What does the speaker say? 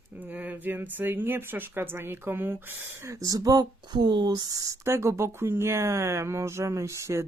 Więc nie przeszkadza nikomu. Z boku, z tego boku nie możemy się